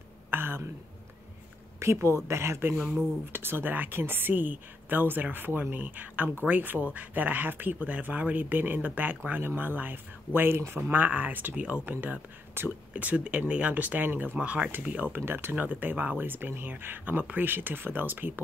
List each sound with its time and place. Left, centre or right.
0.3 s a sound: right
1.8 s speech: right
3.3 s speech: right
15.1 s speech: right